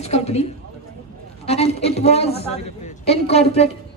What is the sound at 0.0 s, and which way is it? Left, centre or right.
A woman's voice, centre.